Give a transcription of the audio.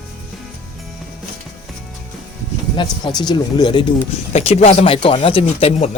น่าจะพอที่จะหลงเหลือได้ดู แต่คิดว่าสมัยก่อนน่าจะมีเต็มหมดนะ